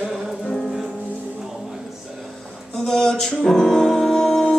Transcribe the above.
The truth.